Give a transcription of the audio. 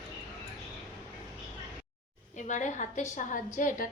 এবারে হাতের সাহায্যে এটা।